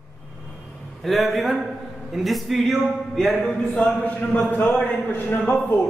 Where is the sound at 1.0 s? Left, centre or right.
Centre.